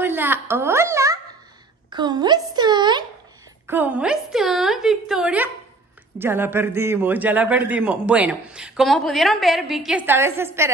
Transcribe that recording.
Hola, hola. ¿Cómo están? ¿Cómo están, Victoria? Ya la perdimos, ya la perdimos. Bueno, como pudieron ver, Vicky está desesperada.